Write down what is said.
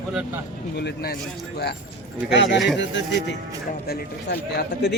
Bullet नाही. विकायची. 10 litre चालते. आता कधी?